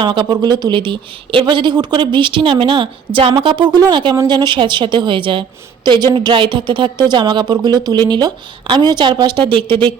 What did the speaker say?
জামা কাপড়গুলো তুলে দিই। এরপর যদি হুট করে বৃষ্টি নামে না, জামা কাপড়গুলো না কেমন যেন স্যাঁতস্যাঁতে হয়ে যায়। তো এই জন্য ড্রাই থাকতে থাকতেও জামা কাপড়গুলো তুলে নিল। আমিও চারপাশটা দেখতে দেখতে।